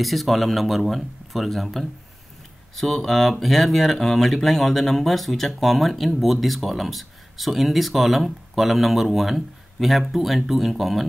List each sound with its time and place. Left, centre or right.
0.0 s speech: centre